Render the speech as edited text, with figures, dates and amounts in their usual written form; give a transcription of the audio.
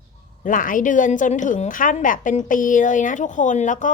หลายเดือนจนถึงขั้นแบบเป็นปีเลยนะทุกคนแล้วก็